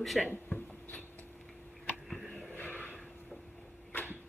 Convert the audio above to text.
Ocean.